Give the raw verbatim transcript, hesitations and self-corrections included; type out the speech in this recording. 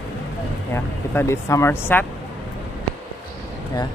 Ya, kita di Somerset. Ya.